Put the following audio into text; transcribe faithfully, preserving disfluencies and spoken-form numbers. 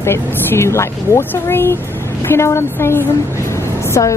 Bit too like watery, if you know what I'm saying. So.